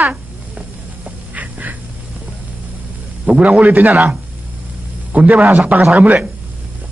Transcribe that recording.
Huwag mo nang ulitin yan, ha? Kundi masasaktan ka sa akin muli.